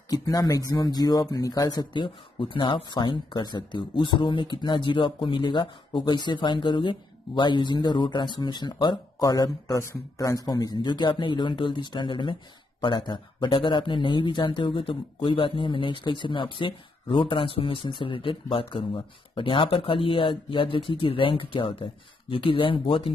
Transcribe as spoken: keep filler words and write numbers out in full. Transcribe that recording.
कितना maximum zero आप निकाल सकते हो उतना आप फाइंड कर सकते हो। उस रो में कितना जीरो आपको मिलेगा वो कैसे फाइंड करोगे, by using the row transformation और कॉलम ट्रांसफॉर्मेशन, जो कि आपने eleven twelfth standard में पढ़ा था। बट अगर आपने नहीं भी जानते होगे तो कोई बात नहीं है, मैं नेक्स्ट लेक्चर में आपसे रो ट्रांसफॉर्मेशन से रिलेटेड बात करूंगा। बट यहाँ पर खाली ये याद रखिए कि रैंक क्या होता है, जो कि रैंक बहुत।